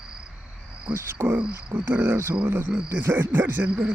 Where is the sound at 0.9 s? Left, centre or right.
Right.